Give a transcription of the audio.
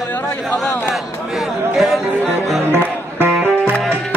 يا راجل خلاص.